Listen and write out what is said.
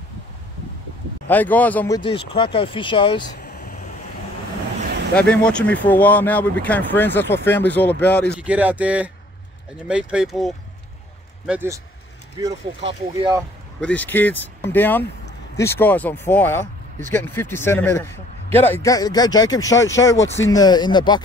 Hey guys, I'm with these Kracko fishos. They've been watching me for a while now. We became friends. That's what family's all about, is you get out there and you meet people. Met this beautiful couple here with his kids. Come down. This guy's on fire. He's getting 50 centimeters. Get up, go, Jacob. Show what's in the bucket.